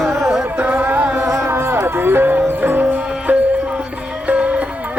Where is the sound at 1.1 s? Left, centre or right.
Right.